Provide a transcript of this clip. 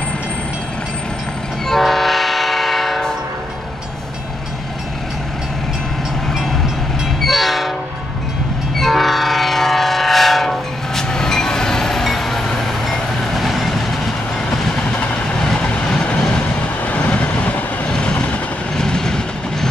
(no speech)